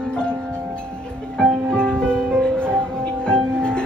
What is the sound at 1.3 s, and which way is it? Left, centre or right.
Music, centre.